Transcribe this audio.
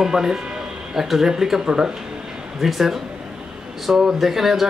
কোম্পানির একটা replica product ভিটসের। So দেখে নেওয়া যাক।